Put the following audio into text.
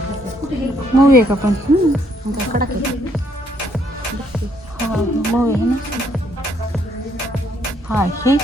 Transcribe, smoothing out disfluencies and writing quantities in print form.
मऊ आहे का पण? कडक आहे. हा, मऊ आहे ना. हा, हे.